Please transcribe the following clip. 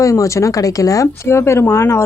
விமோச்சனம் கிடைக்கல. சிவபெருமான்.